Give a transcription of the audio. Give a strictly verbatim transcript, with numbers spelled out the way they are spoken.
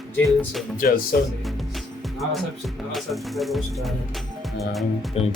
Jelson. Jelson. Nakasubscribe, nakasubscribe ako sa channel. Ah, thank.